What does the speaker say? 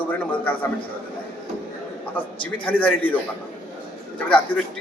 बरोबरीनं मदत करायचं आम्ही ठरवलेलं आहे. आता जीवितहानी झालेली आहे लोकांना, त्याच्यामध्ये अतिवृष्टी.